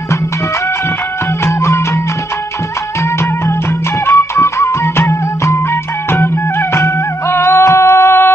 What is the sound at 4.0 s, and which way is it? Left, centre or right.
Music, left.